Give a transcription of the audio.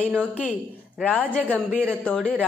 நோக்கி ராஜ கம்பீரத்தோடு.